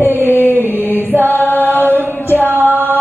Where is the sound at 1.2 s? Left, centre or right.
Left.